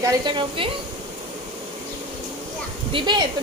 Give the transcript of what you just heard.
গাড়িটা কাউকে দিবে?